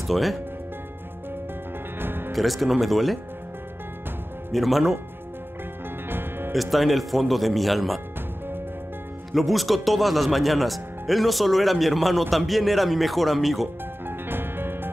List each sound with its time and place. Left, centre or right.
0.1 s speech: centre
2.0 s music: right
2.3 s speech: centre
4.5 s speech: centre
6.0 s music: right
6.5 s speech: centre
9.3 s speech: centre
14.0 s music: right